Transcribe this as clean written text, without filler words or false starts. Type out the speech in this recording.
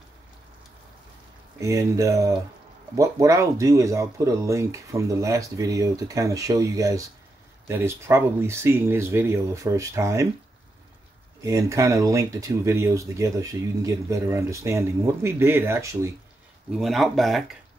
And what I'll do is I'll put a link from the last video to kind of show you guys that is probably seeing this video the first time, and kind of link the two videos together so you can get a better understanding. What we did actually, we went out back.